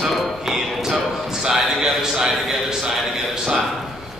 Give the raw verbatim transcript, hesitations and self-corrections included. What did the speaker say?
Toe, heel, toe, side together, side together, side together, side.